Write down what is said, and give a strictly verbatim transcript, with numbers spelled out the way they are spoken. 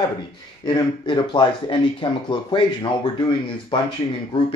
It, it applies to any chemical equation. All we're doing is bunching and grouping.